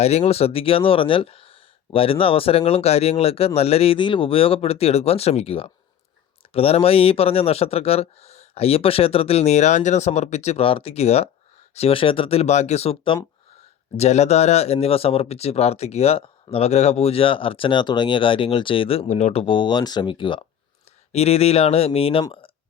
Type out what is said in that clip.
കാര്യങ്ങൾ ശ്രദ്ധിക്കുക എന്ന് പറഞ്ഞാൽ വരുന്ന അവസരങ്ങളും കാര്യങ്ങളൊക്കെ നല്ല രീതിയിൽ ഉപയോഗപ്പെടുത്തി എടുക്കുവാൻ ശ്രമിക്കുക. പ്രധാനമായും ഈ പറഞ്ഞ നക്ഷത്രക്കാർ അയ്യപ്പ ക്ഷേത്രത്തിൽ നീരാഞ്ജനം സമർപ്പിച്ച് പ്രാർത്ഥിക്കുക. ശിവക്ഷേത്രത്തിൽ ഭാഗ്യസൂക്തം, ജലധാര എന്നിവ സമർപ്പിച്ച് പ്രാർത്ഥിക്കുക. നവഗ്രഹ പൂജ, അർച്ചന തുടങ്ങിയ കാര്യങ്ങൾ ചെയ്ത് മുന്നോട്ട് പോകുവാൻ ശ്രമിക്കുക. ഈ രീതിയിലാണ് മീനം.